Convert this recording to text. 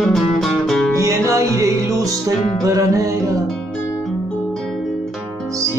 Y en aire y luz tempranera.